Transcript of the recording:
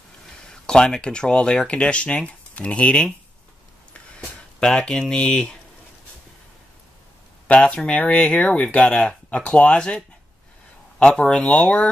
Climate controlled air conditioning and heating. Back in the bathroom area here, we've got a closet, upper and lower.